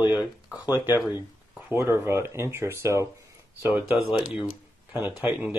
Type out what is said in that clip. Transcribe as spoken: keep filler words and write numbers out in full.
A click every quarter of an inch or so, so it does let you kind of tighten